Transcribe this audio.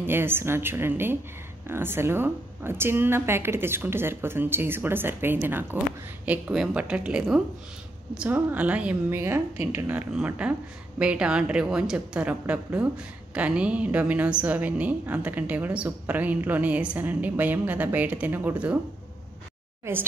చేస్తున్నారు చూడండి. అసలు చిన్న ప్యాకెట్ తెచ్చుకుంటే సరిపోతుంది, చీజ్ కూడా సరిపోయింది నాకు, ఎక్కువ ఏం పట్టట్లేదు. సో అలా ఎమ్మిగా తింటున్నారు అనమాట. బయట ఆర్డర్ ఇవ్వు అని చెప్తారు అప్పుడప్పుడు, కానీ డొమినోస్ అవన్నీ అంతకంటే కూడా సూపర్గా ఇంట్లోనే చేశానండి. భయం కదా బయట తినకూడదు. వెస్ట్.